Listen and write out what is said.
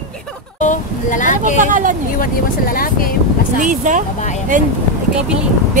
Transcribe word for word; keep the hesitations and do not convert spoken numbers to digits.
Lalaki. Ano po pangalan niyo? Iwan-iwan sa lalaki. Basta Liza? Babae. And ikaw po?